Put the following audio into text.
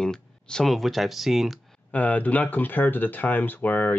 Some of which I've seen, do not compare to the times where